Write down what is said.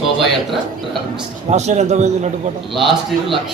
శోభాయాత్ర ప్రారంభిస్తాం. Last year ఎంత పోయింది లడ్డు పాట? Last year 1,00,000.